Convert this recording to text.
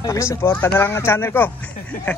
Pakisuporta na lang ang channel ko.